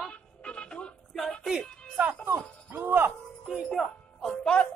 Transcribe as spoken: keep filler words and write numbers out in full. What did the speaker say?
Tujuh, ganti. Satu, dua, tiga, empat.